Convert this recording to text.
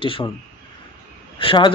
Station.